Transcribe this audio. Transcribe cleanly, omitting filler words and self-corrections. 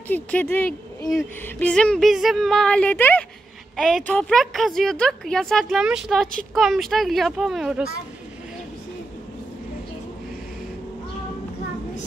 Ki kedi bizim mahallede toprak kazıyorduk. Yasaklamışlar, çit koymuşlar, yapamıyoruz. Abi buraya bir şey. Aa, kalmış.